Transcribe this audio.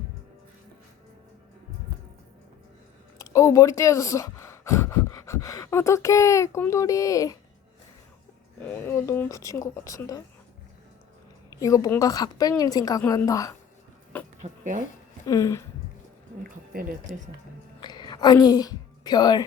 어우, 머리 떼어졌어. 어떡해, 곰돌이. 이거 너무 붙인 것 같은데. 이거 뭔가 각별님 생각난다. 각별? 응. 각별이 어째서? 아니, 별.